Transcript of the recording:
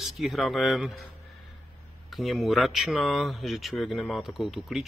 Šestihranem, k němu račna, že člověk nemá takovou tu klíč.